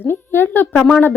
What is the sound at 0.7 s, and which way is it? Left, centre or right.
Speech, centre.